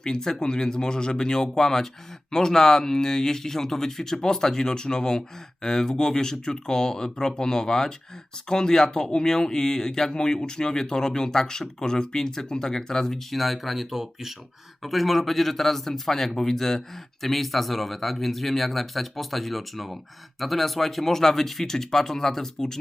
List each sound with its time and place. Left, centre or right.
0.0 s speech: centre
13.3 s speech: centre